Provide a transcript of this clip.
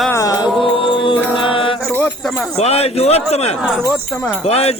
Govinda. Sarvottama. Purushottama. Sarvottama.